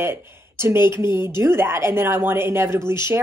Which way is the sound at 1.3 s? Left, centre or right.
Right.